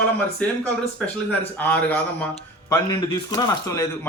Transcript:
మరి same colour special saris 6 కాదమ్మా, 12 తీసుకున్నా నష్టం లేదు.